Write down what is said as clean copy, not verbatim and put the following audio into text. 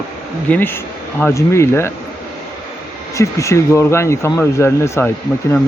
Geniş hacmi ile çift kişilik yorgan yıkama özelliğine sahip makinemiz.